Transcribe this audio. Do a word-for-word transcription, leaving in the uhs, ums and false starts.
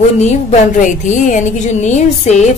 वो नींव बन रही थी, यानी कि जो नींव से।